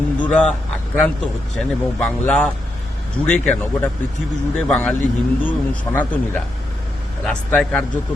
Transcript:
হিন্দুরা আক্রান্ত হচ্ছেন এবং বাংলা জুড়ে কেন, গোটা পৃথিবী জুড়ে বাঙালি হিন্দু এবং সনাতনীরা রাস্তায় কার্যত।